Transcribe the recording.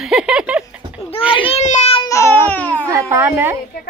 बहुत ही शैतान है।